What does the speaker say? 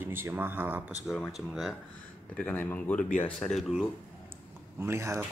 Jenisnya mahal apa segala macam, enggak. Tapi karena emang gue udah biasa dari dulu memelihara.